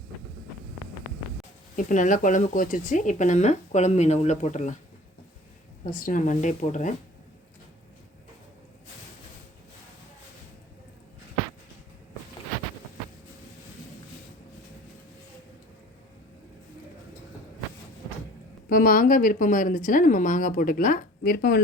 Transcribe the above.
இப்போ நல்லா குழம்பு கோச்சிருச்சு. இப்போ நம்ம குழம்பு மீனை உள்ளே போட்டுடலாம். ஃபஸ்ட்டு நான் மண்டே போடுறேன். இப்போ மாங்காய் விருப்பமாக இருந்துச்சுன்னா நம்ம மாங்காய் போட்டுக்கலாம். விருப்பம்.